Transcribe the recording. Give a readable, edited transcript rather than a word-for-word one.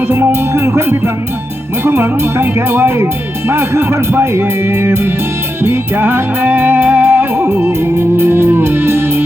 สมงคือคนผิดหวังเมื่อคนหวังตั้งแก่ไว้มาคือคนไฟ ที่จางแล้ว